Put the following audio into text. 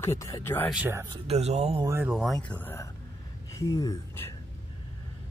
Look at that drive shaft. It goes all the way the length of that. Huge.